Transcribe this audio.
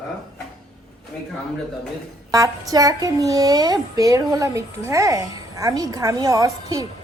বাচ্চাকে নিয়ে বের হলাম একটু, হ্যাঁ আমি ঘামিয়ে অস্থির।